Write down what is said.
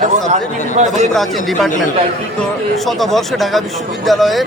Subject এবং প্রাচীন department. তো শতবর্ষে ঢাকা বিশ্ববিদ্যালয়ের।